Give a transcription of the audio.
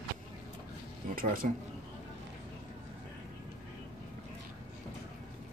You wanna try some?